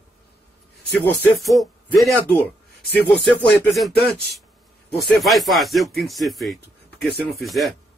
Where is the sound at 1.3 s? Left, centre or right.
Centre.